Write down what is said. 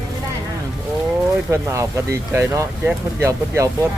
โอ้ยเพิ่นมาเอาก็ดีใจเนาะแจกคนเดียวคนเดียวเบิด